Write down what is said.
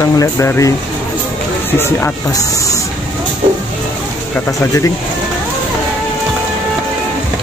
Kita ngeliat dari sisi atas. Ke atas aja, ding.